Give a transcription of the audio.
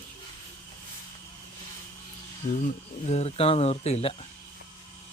ഇത് കയറിക്കാണാൻ നിവർത്തിയില്ല.